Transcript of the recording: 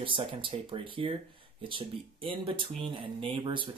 Your second tape right here. It should be in between and neighbors with